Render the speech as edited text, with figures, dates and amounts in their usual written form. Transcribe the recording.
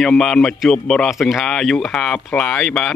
ខ្ញុំបានមកជួបបរិសសង្ហាអាយុ50ប្លាយបាទ។